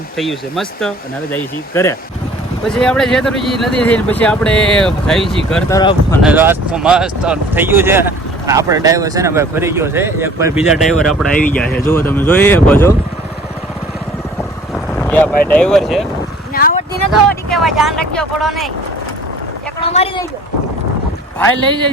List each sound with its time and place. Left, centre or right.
0.2 s speech: centre
6.2 s speech: centre
14.9 s speech: centre
16.6 s vehicle: left
17.1 s speech: centre
19.9 s speech: left
21.4 s speech: centre